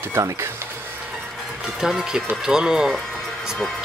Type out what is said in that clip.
Titanic. Titanic je potonuo zbog